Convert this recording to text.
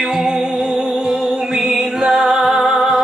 Uminam.